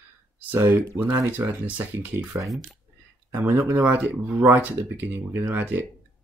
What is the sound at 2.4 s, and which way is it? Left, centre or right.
Speech, centre.